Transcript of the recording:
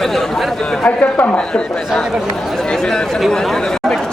అది చెప్తామ్మా, చెప్తాం.